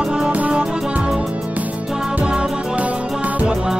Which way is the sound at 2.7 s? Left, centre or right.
Right.